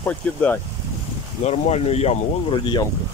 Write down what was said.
Покидать нормальную яму. Вон вроде ямка.